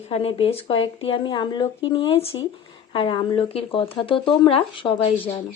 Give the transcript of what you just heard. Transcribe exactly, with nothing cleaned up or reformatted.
এখানে বেশ কয়েকটি আমি আমলকি নিয়েছি, আর আমলকির কথা তো তোমরা সবাই জানো।